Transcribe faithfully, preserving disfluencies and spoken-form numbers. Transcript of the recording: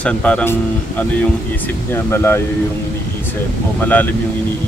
Parang ano yung isip niya, malayo yung iniisip o malalim yung iniisip.